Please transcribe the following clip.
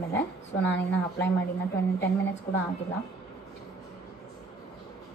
ಮೇಲೆ. ಸೊ ನಾನಿನ್ನು ಅಪ್ಲೈ ಮಾಡಿ ಇನ್ನೂ 10 ಮಿನಿಟ್ಸ್ ಕೂಡ ಆಗಿಲ್ಲ.